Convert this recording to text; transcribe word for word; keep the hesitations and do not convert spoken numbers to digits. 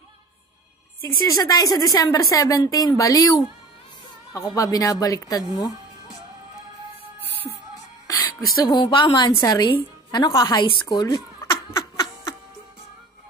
Six years na tayo sa December seventeen. Baliw! Ako pa binabaliktad mo. Gusto mo pa, Mansari? Ano ka, high school?